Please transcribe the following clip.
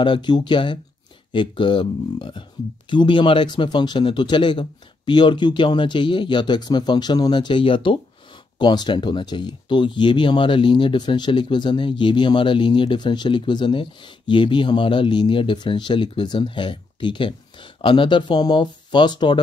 Q क्या है, एक Q भी हमारा x में फंक्शन है तो चलेगा। P और Q क्या होना चाहिए, या तो x में फंक्शन होना चाहिए या तो कांस्टेंट होना चाहिए। तो ये भी हमारा linear differential equation है, ये भी हमारा linear differential equation है, ये भी हमारा linear differential equation है, ठीक है। Another form of first order।